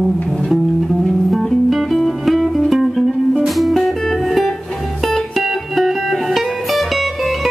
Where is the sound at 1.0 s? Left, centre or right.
Centre.